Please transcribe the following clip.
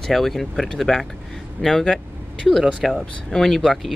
Tail, we can put it to the back. Now we've got two little scallops, and when you block it, you